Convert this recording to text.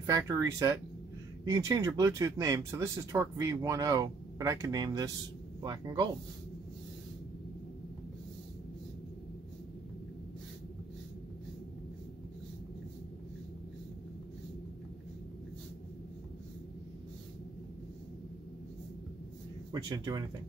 Factory reset. You can change your Bluetooth name. So this is Torque V10, but I could name this Black and Gold. Which didn't do anything.